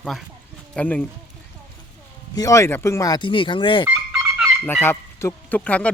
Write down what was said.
มา แล้วหนึ่ง พี่อ้อยเนี่ยเพิ่งมาที่นี่ครั้งแรก นะครับ ทุกครั้งก็